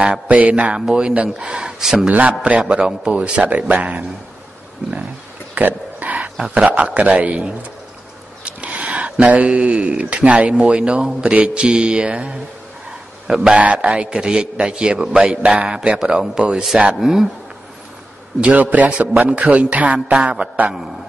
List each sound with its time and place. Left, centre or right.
0.0 s speech: right
1.8 s a man's voice: centre
2.4 s speech: right
5.5 s a sound: right
6.5 s speech: right
8.5 s a man's voice: right
13.6 s speech: right
14.1 s a man's voice: centre
18.4 s speech: right